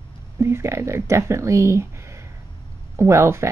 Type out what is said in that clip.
These guys are definitely well fed.